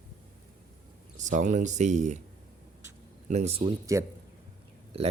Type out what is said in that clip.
214 107 และ